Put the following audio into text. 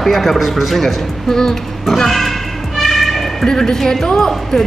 Tapi ada pedes-pedesnya nggak sih? Nah, pedes-pedesnya itu.